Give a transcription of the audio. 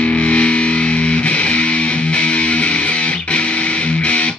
(no speech)